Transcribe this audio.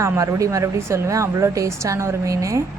நான் மறுபடியும் மறுபடியும் சொல்லுவேன், அவ்வளோ டேஸ்ட்டான ஒரு மீன்.